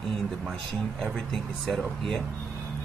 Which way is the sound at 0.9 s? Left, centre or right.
Centre.